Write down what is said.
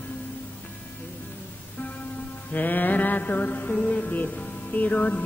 Φέρα τ' ოცნების.